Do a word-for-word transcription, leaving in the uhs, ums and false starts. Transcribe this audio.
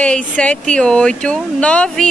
Três sete oito nove.